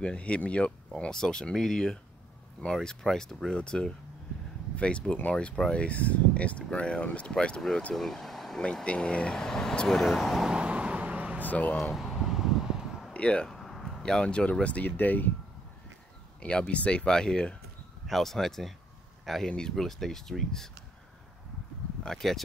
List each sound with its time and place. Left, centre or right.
0.0 s speech: left
7.9 s speech: centre
8.8 s speech: left
9.3 s speech: centre
10.4 s vehicle: centre
11.4 s speech: left
11.9 s wind: centre
13.1 s speech: left
13.5 s a sound: centre
14.0 s speech: centre; by 15.2 s left
16.3 s speech: left
18.0 s speech: centre
22.0 s speech: centre